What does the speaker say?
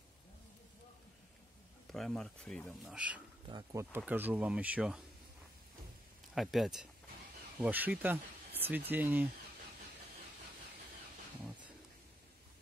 Primark Freedom наш. Так, вот покажу вам еще опять вашита в цветении. Вот.